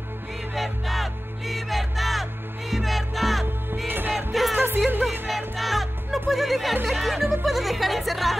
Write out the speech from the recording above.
¡Libertad! ¡Libertad! ¡Libertad! ¡Libertad! ¿Qué está haciendo? ¡Libertad! No, no puede dejarme aquí, no me puede dejar encerrada.